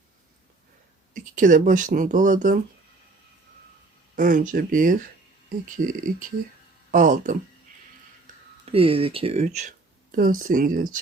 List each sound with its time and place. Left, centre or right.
1.1 s speech: right
4.1 s speech: right
8.6 s speech: right